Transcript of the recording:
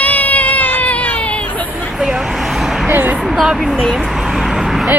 Çok mutluyum. Evet. Dublin'deyim.